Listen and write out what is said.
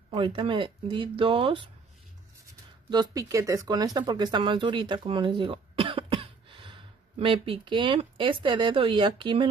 Ahorita me di dos piquetes con esta porque está más durita, como les digo. Me piqué este dedo y aquí me